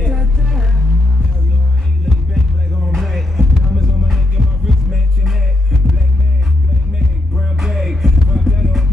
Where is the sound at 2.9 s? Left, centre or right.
Centre.